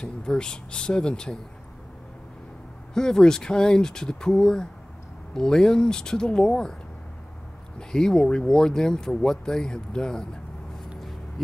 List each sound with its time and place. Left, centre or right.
0.0 s speech: centre
2.9 s speech: centre
7.9 s speech: centre
11.0 s a sound: centre